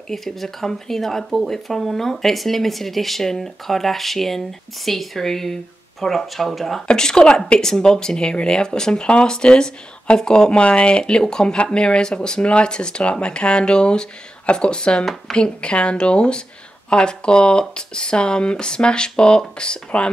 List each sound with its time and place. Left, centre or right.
0.1 s speech: centre
6.9 s speech: centre